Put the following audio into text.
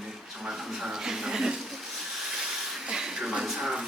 정말 감사합니다. 그 많이 사랑합니다.